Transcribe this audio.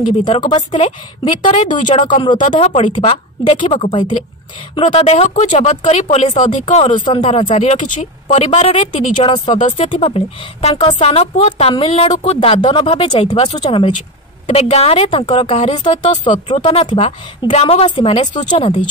ଭିତରକୁ ପଶିଥିଲେ। ଭିତରେ ଦୁଇ ଜଣଙ୍କ ମୃତଦେହ ପଡ଼ିଥିବା ଦେଖିବାକୁ ପାଇଥିଲେ। ମୃତଦେହକୁ ଜବତ କରି ପୋଲିସ ଅଧିକ ଅନୁସନ୍ଧାନ ଜାରି ରଖିଛି। ପରିବାରରେ 3 ଜଣ ସଦସ୍ୟ ଥିବାବେଳେ ତାଙ୍କ ସାନ ପୁଅ ତାମିଲନାଡୁକୁ ଦାଦନ ଭାବେ ଯାଇଥିବା ସୂଚନା ମିଳିଛି। ତେବେ ଗାଁରେ ତାଙ୍କର କାହାରି ସହିତ ଶତ୍ରୁତା ନଥିବା ଗ୍ରାମବାସୀମାନେ ସୂଚନା ଦେଇଛନ୍ତି।